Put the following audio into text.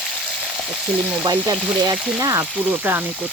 Actually মোবাইলটা ধরে আছি না, পুরোটা আমি।